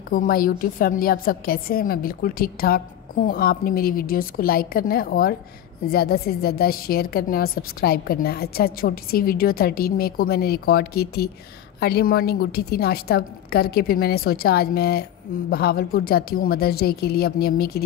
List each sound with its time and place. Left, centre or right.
0.1 s a woman's voice: left